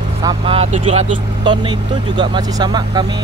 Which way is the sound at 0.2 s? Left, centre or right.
Centre.